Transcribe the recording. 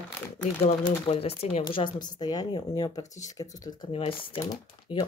и головную боль. Растение в ужасном состоянии, у нее практически отсутствует корневая система. Ее